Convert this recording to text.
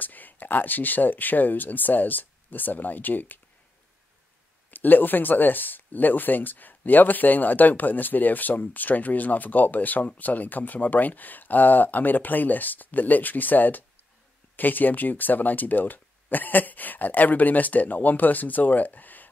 It actually shows and says the 790 Duke. Little things like this, little things. The other thing that I don't put in this video for some strange reason I forgot, but it suddenly comes from my brain, I made a playlist that literally said KTM Duke 790 build. And everybody missed it. Not one person saw it.